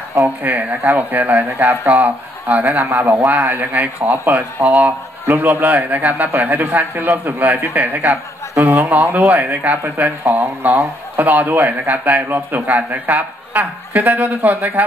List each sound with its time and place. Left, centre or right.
0.4 s speech: right
5.2 s speech: right
8.1 s a man's voice: right
8.8 s speech: right